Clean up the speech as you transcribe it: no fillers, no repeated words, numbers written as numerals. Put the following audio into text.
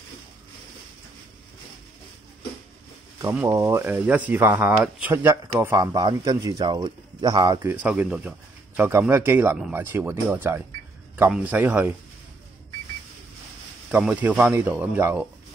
咁我而家示範下出一個範板，跟住就一下捲收卷動作，就撳呢個機能同埋切換呢個掣，撳死佢，撳佢跳翻呢度，咁就。